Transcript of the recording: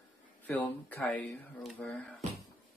Film Kai Rover.